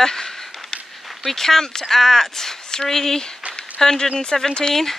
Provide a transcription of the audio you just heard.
We camped at 317.